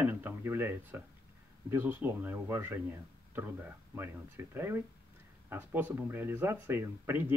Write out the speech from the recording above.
Фундаментом является безусловное уважение труда Марины Цветаевой, а способом реализации